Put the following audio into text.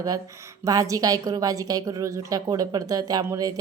भाजी काय करू, भाजी काय करू, रोज उठल्या कोडं पडतं. त्यामुळे.